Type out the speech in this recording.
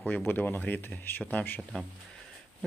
Буде воно гріти, що там, що там. Ну.